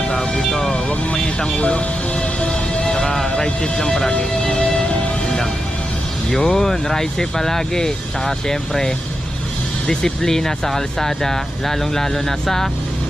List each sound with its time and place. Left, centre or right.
0.8 s vehicle: left
2.4 s music: left
3.3 s speech: left
4.6 s music: left
6.3 s speech: centre